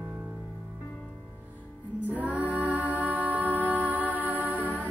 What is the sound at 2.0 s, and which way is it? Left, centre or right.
Music, right.